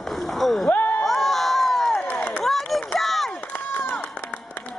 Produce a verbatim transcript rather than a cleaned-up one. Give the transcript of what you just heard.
Ouais. Ouais, nickel.